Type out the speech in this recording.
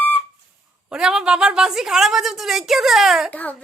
ওরে আমার বাবার বাঁশি খারাপ আছে, তুই রেখে দে।